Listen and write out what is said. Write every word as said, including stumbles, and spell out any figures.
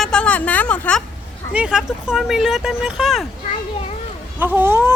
ตลาดน้ำเหรอครับ นี่ครับทุกคนมีเรือเต็มเลยค่ะ โอ้โห